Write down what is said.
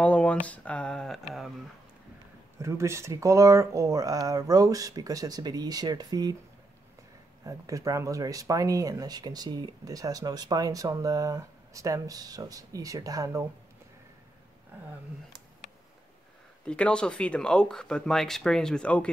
Smaller ones, Rubus tricolor or rose, because it's a bit easier to feed, because bramble is very spiny, and as you can see, this has no spines on the stems, so it's easier to handle. You can also feed them oak, but my experience with oak